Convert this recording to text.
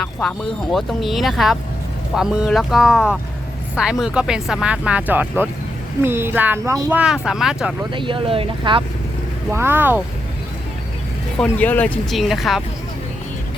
ขวามือของโอ๊ตตรงนี้นะครับ ขวามือแล้วก็ซ้ายมือก็เป็นสามารถมาจอดรถ มีลานว่างๆสามารถจอดรถได้เยอะเลยนะครับ ว้าว คนเยอะเลยจริง ๆนะครับ